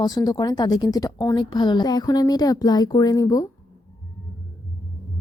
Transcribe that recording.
পছন্দ করেন তাদের কিন্তু এটা অনেক ভালো লাগে। এখন আমি এটা অ্যাপ্লাই করে নিব।